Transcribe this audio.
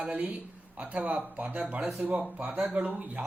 ಅಥವಾ ಬಳಸಿರುವ ಪದಗಳು.